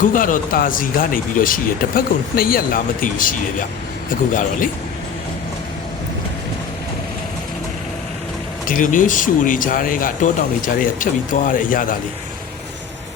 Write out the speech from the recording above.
ခုကတော့တာစီကနေပြီးတော့ရှိတယ်တစ်ဖက်ကို2ရက်လားမသိဘူးရှိတယ်ဗျအခုကတော့လေဒီလိုမျိုးရှူတွေကြားထဲကတောတောင်တွေကြားထဲကဖြတ်ပြီးသွားရတဲ့အရသာလေး။